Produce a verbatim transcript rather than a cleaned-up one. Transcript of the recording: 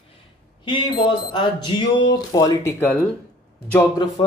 He was a geopolitical geographer.